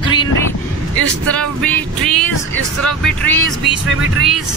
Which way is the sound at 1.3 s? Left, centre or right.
Centre.